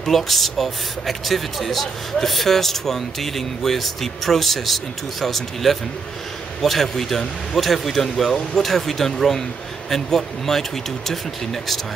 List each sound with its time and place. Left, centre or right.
0.1 s speech: centre